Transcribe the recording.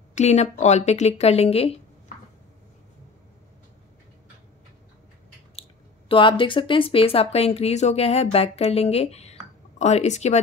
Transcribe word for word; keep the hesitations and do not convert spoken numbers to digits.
Clean up all पे click कर लेंगे। तो आप देख सकते हैं स्पेस आपका इंक्रीज हो गया है। बैक कर लेंगे और इसके बाद।